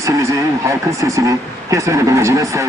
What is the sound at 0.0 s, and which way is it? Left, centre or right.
Vehicle, right.